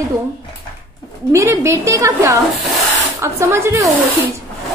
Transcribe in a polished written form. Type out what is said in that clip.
दो, मेरे बेटे का क्या? आप समझ रहे हो वो चीज।